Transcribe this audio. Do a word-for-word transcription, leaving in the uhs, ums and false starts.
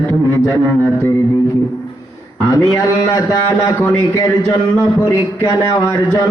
তুমি জান্নাতের দিকে। আমি আল্লাহ তাআলা ক্ষণিকের জন্য পরীক্ষা নেওয়ার জন্য।